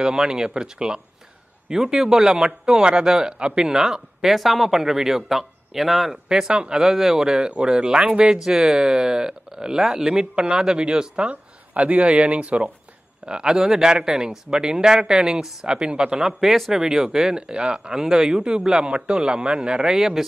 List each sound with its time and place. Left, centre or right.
0.0 s a man's voice: centre
6.2 s speech: centre
7.2 s a man's voice: right
8.5 s a man's voice: centre
13.3 s a man's voice: centre
17.9 s a man's voice: centre
19.8 s speech: centre